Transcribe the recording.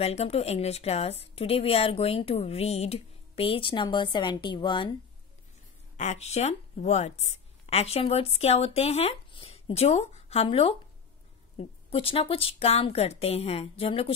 Welcome to English class. Today we are going to read page number 71, action words. Action words क्या होते हैं? जो हम लोग कुछ ना कुछ काम करते हैं, जो हम लोग कुछ।